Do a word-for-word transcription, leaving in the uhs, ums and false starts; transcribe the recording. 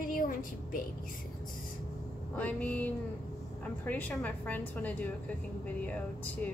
Video when she babysits. Well, I mean, I'm pretty sure my friends want to do a cooking video too.